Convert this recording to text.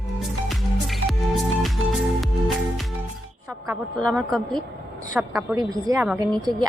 সব কাপড় তোলা আমার কমপ্লিট, সব কাপড়ই ভিজে, আমাকে নিচে গিয়ে।